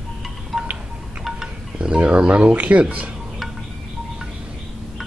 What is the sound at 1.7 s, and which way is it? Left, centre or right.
Speech, right.